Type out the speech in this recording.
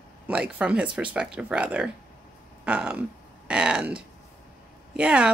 Like, from his perspective, rather. And yeah,